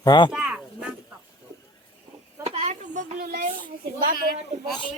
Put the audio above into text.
હા. પપ્પા આટલું બગલું લાવ્યું છે, બાપુ આટલું બગલું.